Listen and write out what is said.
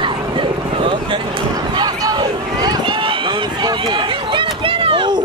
Okay.